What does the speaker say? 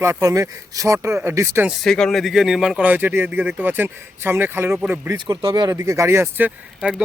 প্ল্যাটফর্মে short distance, সেই কারণে এদিকে নির্মাণ করা হয়েছে। এটি এদিকে দেখতে পাচ্ছেন সামনে খালের ওপরে ব্রিজ করতে হবে, আর এদিকে গাড়ি আসছে একদম।